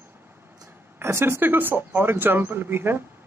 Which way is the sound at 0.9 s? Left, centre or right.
Right.